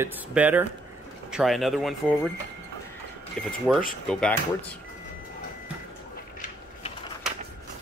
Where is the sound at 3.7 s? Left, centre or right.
Centre.